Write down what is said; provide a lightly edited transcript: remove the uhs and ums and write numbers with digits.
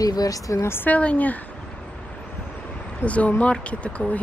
Верстви населення, зоомаркет, екологічний.